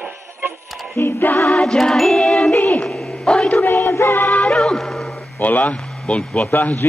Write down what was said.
Cidade AM 860. Olá, boa tarde.